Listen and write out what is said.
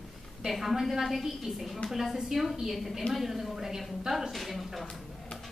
Dejamos el debate aquí y seguimos con la sesión y este tema yo lo tengo por aquí apuntado, lo seguiremos trabajando.